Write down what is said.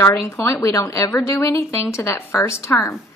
Starting point, we don't ever do anything to that first term.